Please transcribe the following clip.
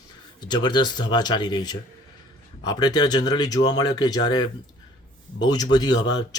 જબરદસ્ત હવા ચાલી રહી છે. આપણે ત્યાં જનરલી જોવા મળે કે જ્યારે બહુ જ બધી હવા.